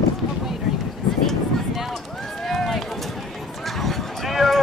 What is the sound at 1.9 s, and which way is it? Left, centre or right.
Run, centre.